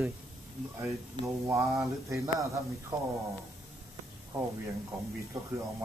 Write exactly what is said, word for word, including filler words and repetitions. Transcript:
ไอโนวาหรือเทน่าถ้ามีข้อ ข้อเหวี่ยงของบิดก็คือเอามา